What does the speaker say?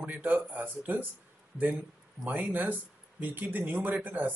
Denominator as it is, then minus, we keep the numerator as